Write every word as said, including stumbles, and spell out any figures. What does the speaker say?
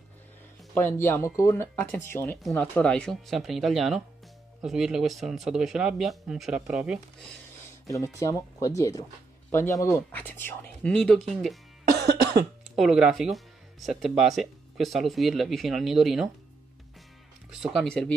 Poi andiamo con, attenzione, un altro Raichu, sempre in italiano. Lo Swirl questo non so dove ce l'abbia, non ce l'ha proprio. E lo mettiamo qua dietro. Poi andiamo con, attenzione, Nidoking olografico, sette base. Questo ha lo Swirl vicino al Nidorino. Questo qua mi serviva.